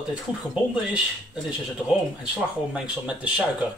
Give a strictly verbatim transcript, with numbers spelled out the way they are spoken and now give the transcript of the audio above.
Dat dit goed gebonden is, dat is dus het room- en slagroommengsel met de suiker.